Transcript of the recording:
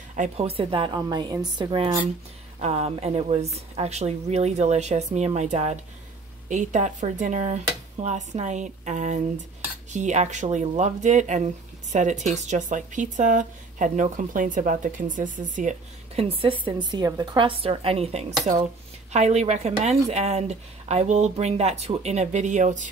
I posted that on my Instagram, and it was actually really delicious. Me and my dad ate that for dinner last night, and he actually loved it and said it tastes just like pizza, had no complaints about the consistency of the crust or anything. So highly recommend, and I will bring that to in a video.